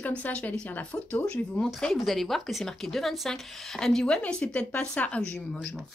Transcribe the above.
Comme ça, je vais aller faire la photo, je vais vous montrer, vous allez voir que c'est marqué 2,25. Elle me dit, ouais, mais c'est peut-être pas ça. Ah, moi, je m'en